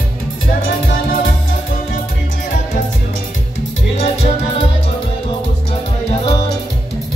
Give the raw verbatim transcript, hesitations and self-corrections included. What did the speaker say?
Se arranca la banda con la primera canción y la chona luego, luego busca al bailador.